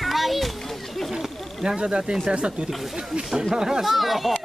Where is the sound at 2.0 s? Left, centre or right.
Right.